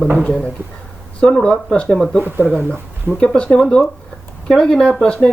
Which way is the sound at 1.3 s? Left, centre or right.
Centre.